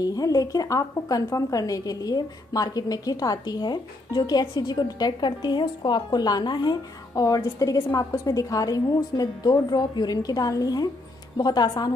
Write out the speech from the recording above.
है, लेकिन आपको कंफर्म करने के लिए मार्केट में किट आती है जो कि HCG को डिटेक्ट करती है, उसको आपको लाना है और जिस तरीके से मैं आपको इसमें दिखा रही हूँ उसमें 2 ड्रॉप यूरिन की डालनी है। बहुत आसान।